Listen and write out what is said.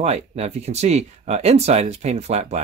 Light. Now, if you can see, inside it's painted flat black.